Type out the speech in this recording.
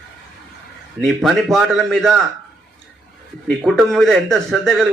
నీ పని పాటల మీద, నీ కుటుంబం మీద ఎంత శ్రద్ధ కలిగి.